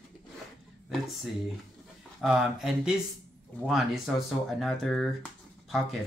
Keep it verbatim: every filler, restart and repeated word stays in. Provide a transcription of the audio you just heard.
Let's see. Um, and this one is also another pocket.